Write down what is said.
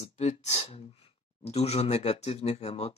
Zbyt dużo negatywnych emocji.